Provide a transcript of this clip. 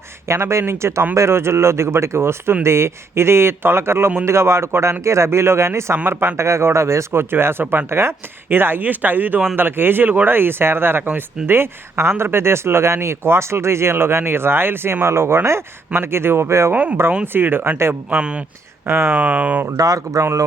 80 నుంచి 90 రోజుల్లో దిగుబడికి వస్తుంది. ఇది తొలకరలో ముందుగా వాడుకోవడానికి రబీలో కానీ సమ్మర్ పంటగా కూడా వేసుకోవచ్చు, వేసవి పంటగా. ఇది హైయెస్ట్ 500 కేజీలు కూడా ఈ శారదా రకం ఇస్తుంది. ఆంధ్రప్రదేశ్లో కానీ కోస్టల్ రీజియన్లో కానీ రాయలసీమలో కూడా మనకి ఇది ఉపయోగం. బ్రౌన్ సీడ్ అంటే డార్క్ బ్రౌన్లో.